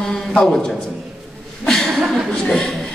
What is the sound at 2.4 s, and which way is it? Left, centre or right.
Chuckle, centre.